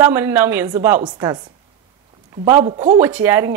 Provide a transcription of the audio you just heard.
Zamanin namu yanzu ba ustaz, babu kowace yarinya.